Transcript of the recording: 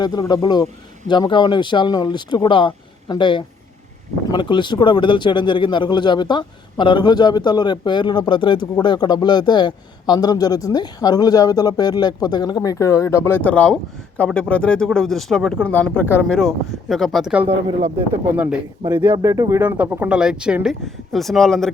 రైతులకు డబ్బులు జమ కావనే విషయాలను లిస్టు కూడా, అంటే మనకు లిస్టు కూడా విడుదల చేయడం జరిగింది, అర్హుల జాబితా. మరి అర్హుల జాబితాలో రేపు పేర్లున్న ప్రతి రైతుకు కూడా ఈ యొక్క డబ్బులు అయితే అందడం జరుగుతుంది. అర్హుల జాబితాలో పేర్లు లేకపోతే కనుక మీకు ఈ డబ్బులు అయితే రావు. కాబట్టి ప్రతి రైతు కూడా దృష్టిలో పెట్టుకుని దాని ప్రకారం మీరు ఈ యొక్క పథకాల ద్వారా మీరు లబ్ధి అయితే పొందండి. మరి ఇదే అప్డేటు. వీడియోని తప్పకుండా లైక్ చేయండి, తెలిసిన వాళ్ళందరికీ.